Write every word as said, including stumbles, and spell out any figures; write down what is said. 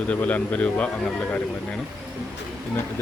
ഇതേപോലെ അൻപത് രൂപ അങ്ങനെയുള്ള കാര്യങ്ങൾ തന്നെയാണ്. പിന്നെ ഇത്.